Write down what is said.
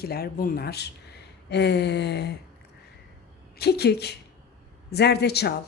Bunlar. Kekik, zerdeçal.